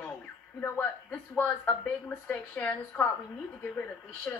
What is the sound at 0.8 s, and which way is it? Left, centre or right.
A woman's voice, left.